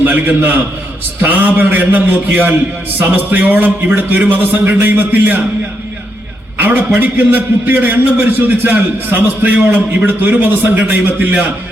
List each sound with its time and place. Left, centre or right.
0.0 s a man's voice: right
6.6 s a man's voice: right